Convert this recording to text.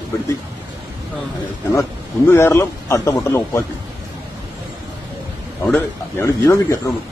പെടുത്തി. ഞങ്ങളെ കുന്നു കയറലും അടുത്ത പൊട്ടലും ഒപ്പാക്കി. അവിടെ ഞങ്ങൾ ജീവൻ കിട്ടി, അത്രേ ഉള്ളൂ.